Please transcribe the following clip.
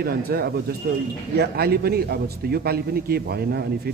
रहन्छ। अब जस्तो या अहिले पनि, अब जस्तो यो पालि पनि केही भएन अनि फेरि।